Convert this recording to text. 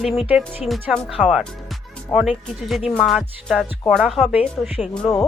Limited ছিমছাম খাওয়ার। অনেক কিছু যদি মাছ টাছ করা হবে তো সেগুলো।